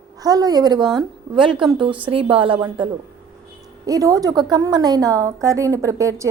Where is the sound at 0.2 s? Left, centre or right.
Centre.